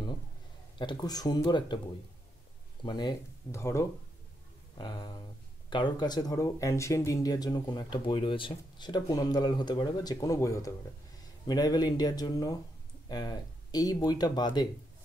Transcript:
একটা খুব সুন্দর একটা বই, মানে ধরো কারোর কাছে ধরো অ্যানশিয়েন্ট ইন্ডিয়ার জন্য কোনো একটা বই রয়েছে, সেটা পুনম দালাল হতে পারে বা যে কোনো বই হতে পারে। মিডাইভাল ইন্ডিয়ার জন্য এই বইটা বাদে।